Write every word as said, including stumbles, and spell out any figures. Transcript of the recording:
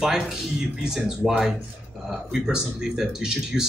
Five key reasons why uh, we personally believe that you should use.